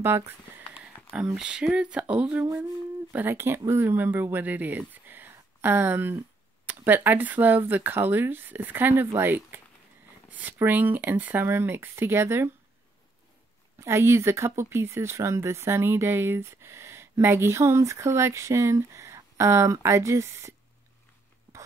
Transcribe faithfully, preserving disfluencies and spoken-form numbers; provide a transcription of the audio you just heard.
Box. I'm sure it's an older one, but I can't really remember what it is. Um, but I just love the colors. It's kind of like spring and summer mixed together. I used a couple pieces from the Sunny Days Maggie Holmes collection. Um, I just